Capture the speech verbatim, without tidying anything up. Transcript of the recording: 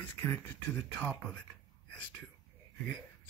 Is connected to the top of it, S two. Okay.